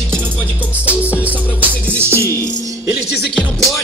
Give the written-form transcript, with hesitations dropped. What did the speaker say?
Que não pode conquistar o sonho só pra você desistir. Eles dizem que não pode.